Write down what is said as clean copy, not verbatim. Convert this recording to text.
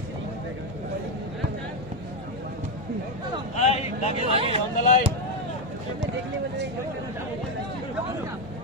On the line.